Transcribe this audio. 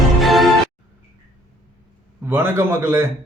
வணக்கம் மக்களே.